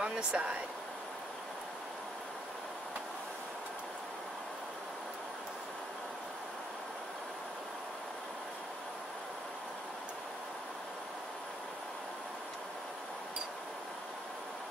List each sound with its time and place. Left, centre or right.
0.0 s speech: right